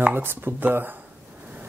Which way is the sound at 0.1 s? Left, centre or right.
Right.